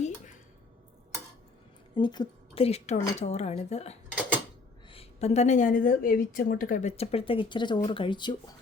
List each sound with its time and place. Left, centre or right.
2.0 s a woman's voice: centre